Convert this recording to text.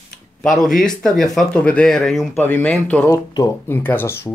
Parovista vi ha fatto vedere in un pavimento rotto in casa sua.